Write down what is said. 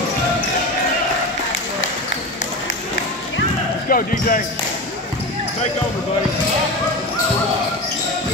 Let's go, DJ. Take over, buddy.